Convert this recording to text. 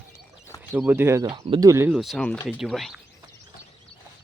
એવું બધું છે. તો બધું લીલું સામ થઈ ગયું ભાઈ.